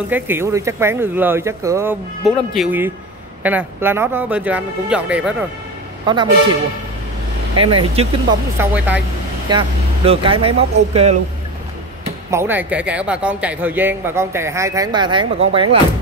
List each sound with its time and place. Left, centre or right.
0.1 s a man's voice: centre
6.1 s a man's voice: centre
7.5 s speech: centre
8.5 s speech: centre
9.5 s speech: centre
12.3 s a man's voice: centre